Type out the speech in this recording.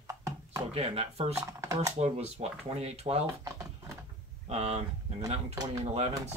So again, that first load was what, 2812? And then that one 2811.